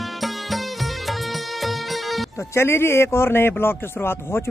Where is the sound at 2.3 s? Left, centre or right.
Left.